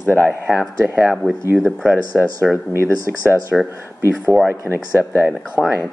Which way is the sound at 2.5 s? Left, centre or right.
Right.